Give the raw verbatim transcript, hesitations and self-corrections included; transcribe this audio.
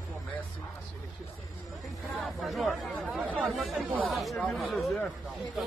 Comecem a se retirar. Major, nós servimos o exército.